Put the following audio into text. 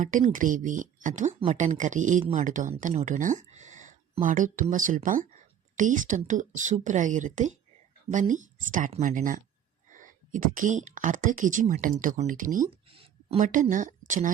Mutton gravy ಅಥವಾ mutton curry ಹೇಗೆ ಮಾಡೋದು ಅಂತ ನೋಡೋಣ. ಮಾಡೋದು ತುಂಬ ಸುಲಭ, ಟೇಸ್ಟ್ ಅಂತೂ ಸೂಪರಾಗಿರುತ್ತೆ. ಬನ್ನಿ ಸ್ಟಾರ್ಟ್ ಮಾಡೋಣ. ಇದಕ್ಕೆ ಅರ್ಧ ಕೆಜಿ ಮಟನ್ ತೊಗೊಂಡಿದ್ದೀನಿ. ಮಟನ್ನ ಚೆನ್ನಾಗಿ.